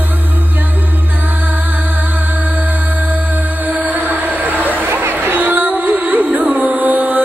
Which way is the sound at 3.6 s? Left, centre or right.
Right.